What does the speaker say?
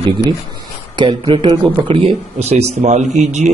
Degree. Calculator को पकड़िए, उसे इस्तेमाल कीजिए।